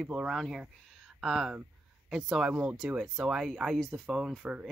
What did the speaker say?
People around here. And so I won't do it. So I use the phone for